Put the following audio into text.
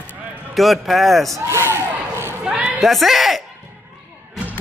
Good pass. That's it!